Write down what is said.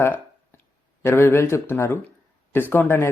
20,000 చెప్తున్నారు. డిస్కౌంట్ అనేది.